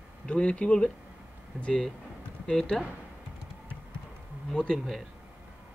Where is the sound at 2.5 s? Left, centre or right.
Centre.